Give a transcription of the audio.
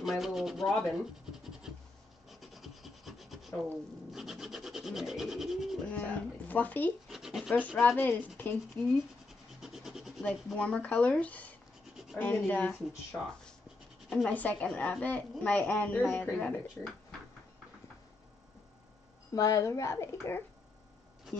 My little robin. Okay, what's happening here? Fluffy. My first rabbit is pinky, like warmer colors. I'm going to use some chalk. And my second rabbit, my other rabbit. Picture. My other rabbit here.